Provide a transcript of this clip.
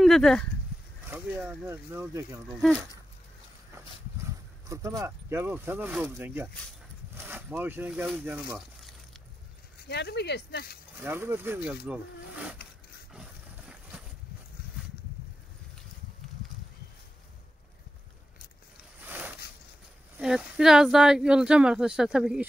Dedi. Tabii ya, ne olacak yani dolduracak. Fırtına gel oğlum, sen de mi dolduracaksın, gel. Mavişine geldin yanıma. Yardım ediyorsun. Yardım etmeye mi geldin oğlum? Evet, biraz daha yolacağım arkadaşlar. Tabii ki.